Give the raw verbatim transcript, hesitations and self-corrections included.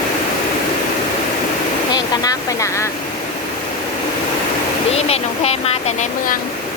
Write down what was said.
แห้งกระนักไปนะ ดีแม่น้องแพรมาแต่ในเมือง